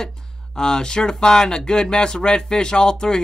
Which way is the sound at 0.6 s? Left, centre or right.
Centre.